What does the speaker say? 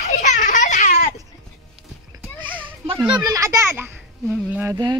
مطلوب للعدالة. العدالة.